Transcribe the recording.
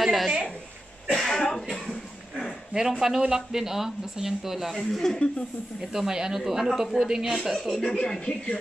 Salad. Merong panulak din, oh. Gusto niyang tulak. Ito may ano to. Ano to? Pudding yata to.